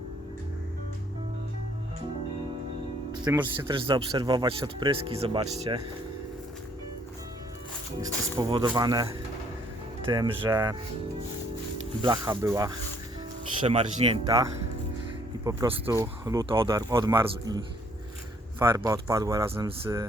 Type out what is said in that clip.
Tutaj możecie też zaobserwować odpryski, zobaczcie. Jest to spowodowane tym, że blacha była przemarznięta i po prostu lód odmarzł i farba odpadła razem z